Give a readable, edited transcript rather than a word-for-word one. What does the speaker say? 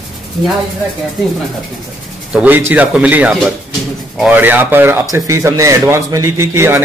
यहाँ जितना कहते हैं उतना करते हैं सर। तो वही चीज़ आपको मिली यहाँ पर। और यहाँ पर आपसे फीस हमने एडवांस में ली थी कि आने?